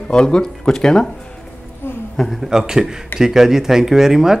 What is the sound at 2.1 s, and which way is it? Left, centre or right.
Speech, centre.